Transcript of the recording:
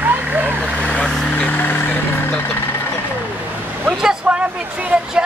No, pues nomás que pues, queremos un trato justo. We just want to be treated.